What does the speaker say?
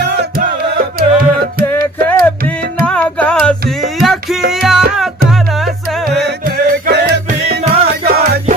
देखे बिना गाजी अखिया तरसे, देखे बिना गाजी।